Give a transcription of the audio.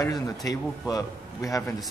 In the table, but we haven't decided.